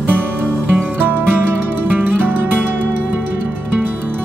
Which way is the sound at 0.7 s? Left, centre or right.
Right.